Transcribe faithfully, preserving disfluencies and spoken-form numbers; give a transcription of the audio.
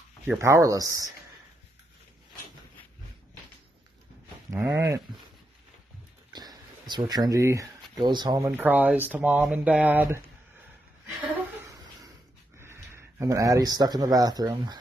You're powerless. All right. That's where Trinity goes home and cries to mom and dad. And then Addie's stuck in the bathroom.